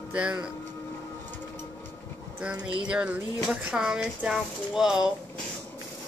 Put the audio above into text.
Then either leave a comment down below.